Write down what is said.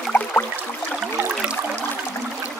(no speech)